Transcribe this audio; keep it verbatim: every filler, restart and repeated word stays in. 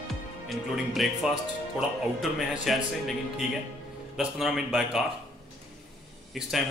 Including breakfast. थोड़ा outer में है शहर से, लेकिन ठीक है, दस पंद्रह minute by car. इस टाइम।